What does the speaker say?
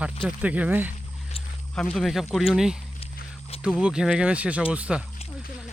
হাঁটতে হাঁটতে ঘেমে, আমি তো মেকআপ করিও নি, তবুও ঘেমে ঘেমে শেষ অবস্থা।